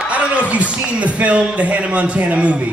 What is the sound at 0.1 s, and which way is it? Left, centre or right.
A man's voice, right.